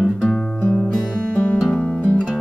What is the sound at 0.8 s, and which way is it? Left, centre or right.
Music, centre.